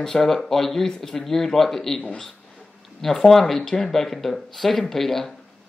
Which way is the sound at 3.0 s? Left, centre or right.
Centre.